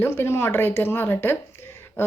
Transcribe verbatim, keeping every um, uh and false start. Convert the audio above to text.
പിന്നെ മോഡറേറ്റർ എന്ന് പറഞ്ഞിട്ട്.